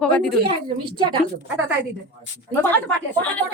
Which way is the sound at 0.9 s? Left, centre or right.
Centre.